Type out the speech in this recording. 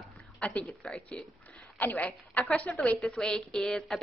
I think it's very cute. Anyway, our question of the week this week is